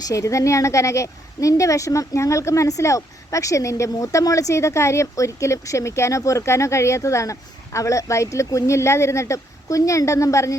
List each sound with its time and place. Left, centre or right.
0.1 s a woman's voice: left